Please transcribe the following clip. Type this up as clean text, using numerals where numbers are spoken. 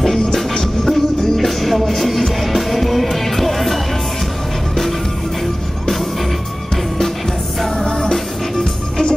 이제 친구들 다시 나와 시작해볼까. 이제.